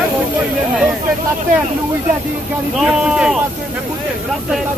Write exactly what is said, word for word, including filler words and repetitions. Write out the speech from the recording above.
Dans cette la terre, le Wydad est qualifié. Écoutez, écoutez.